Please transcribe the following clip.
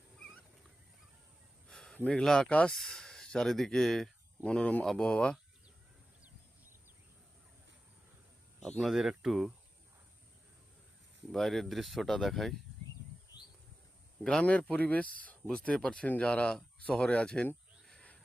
মেঘলা আকাশ, চারিদিকে মনোরম আবহাওয়া। আপনাদের একটু বাইরের দৃশ্যটা দেখাই। গ্রামের পরিবেশ বুঝতে পারছেন যারা শহরে আছেন।